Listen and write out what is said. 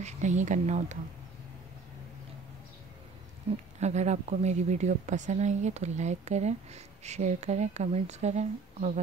नहीं करना होता। अगर आपको मेरी वीडियो पसंद आई है तो लाइक करें, शेयर करें, कमेंट्स करें और।